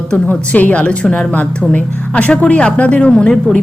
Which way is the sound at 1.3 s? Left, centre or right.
Left.